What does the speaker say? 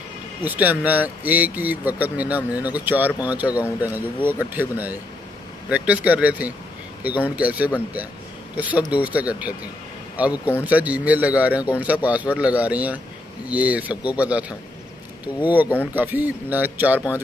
उस टाइम ना एक ही वक्त में ना हमने ना कुछ 4-5 अकाउंट है ना जो वो इकट्ठे बनाए, प्रैक्टिस कर रहे थे कि अकाउंट कैसे बनता है, तो सब दोस्त इकट्ठे थे। अब कौन सा जीमेल लगा रहे हैं, कौन सा पासवर्ड लगा रहे हैं, ये सबको पता था। तो वो अकाउंट काफ़ी ना 4-5।